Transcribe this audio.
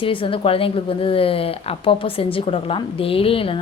வந்து குழந்தைங்களுக்கு வந்து அப்பப்போ செஞ்சு கொடுக்கலாம். டெய்லியும் இல்லைனா.